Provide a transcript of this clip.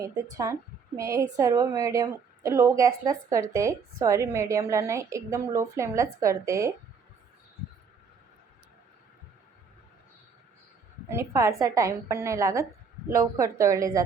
इथं छान मी हे सर्व मीडियम लो गॅसलाच करते, सॉरी मीडियमला नाही, एकदम लो फ्लेमलाच करते. आणि फारसा टाईम पण नाही लागत, लवकर तळले जातात.